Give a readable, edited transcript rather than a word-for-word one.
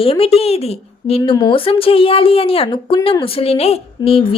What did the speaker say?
ఏమిటి ఇది? నిన్ను మోసం చెయ్యాలి అని అనుకున్న ముసలినే నీ.